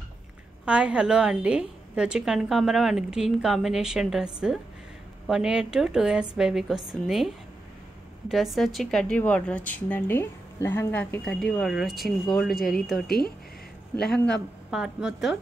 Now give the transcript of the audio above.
Hi hello అండి, ఇది వచ్చి కనకాంబరం and green combination dress. 1 year to 2 years బేబీకి వస్తుంది. డ్రెస్ వచ్చి కడ్డీ బార్డర్ వచ్చిందండి. లెహంగాకి కడ్డీ బార్డర్ వచ్చింది గోల్డ్ జరీతోటి. లెహంగా పార్ట్ మొత్తం.